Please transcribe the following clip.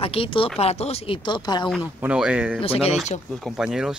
Aquí todos para todos y todos para uno. Bueno, No sé qué he dicho. Los compañeros.